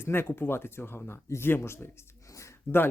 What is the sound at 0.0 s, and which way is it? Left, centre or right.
Speech, left.